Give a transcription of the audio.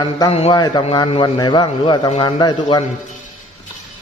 ตั้งไว้ทำงานวันไหนบ้าง หรือว่าทำงานได้ทุกวัน